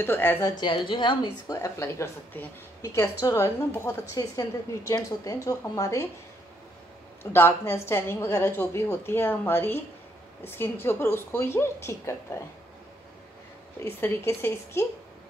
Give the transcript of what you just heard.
तो as a jail जो है हम इसको अप्लाई कर सकते हैं। ये कैस्टर ऑयल ना बहुत अच्छे इसके अंदर न्यूट्रिएंट्स होते हैं जो हमारे डार्कनेस, टैनिंग वगैरह जो भी होती है हमारी स्किन के ऊपर उसको ये ठीक करता है। तो इस तरीके से इसकी।